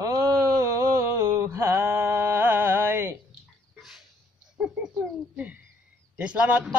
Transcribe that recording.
Oh, hai. Oke, selamat.